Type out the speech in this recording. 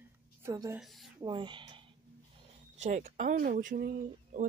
So that's one check. I don't know what you need. What